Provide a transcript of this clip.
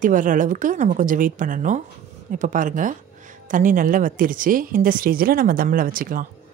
வர்ற அளவுக்கு நம்ம கொஞ்சம் வெயிட் பண்ணணும். இப்போ பாருங்கள், தண்ணி நல்லா வத்திருச்சு. இந்த ஸ்டேஜில் நம்ம தம்மில் வச்சுக்கலாம்.